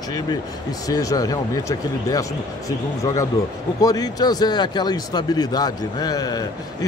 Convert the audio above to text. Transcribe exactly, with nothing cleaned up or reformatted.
Time e seja realmente aquele décimo segundo jogador. O Corinthians é aquela instabilidade, né?